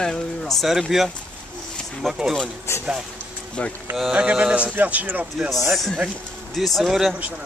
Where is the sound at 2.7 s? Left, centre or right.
Left.